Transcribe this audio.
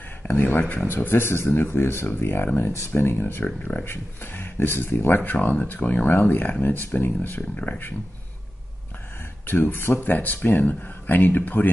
and the electron. So if this is the nucleus of the atom and it's spinning in a certain direction, this is the electron that's going around the atom and it's spinning in a certain direction. To flip that spin, I need to put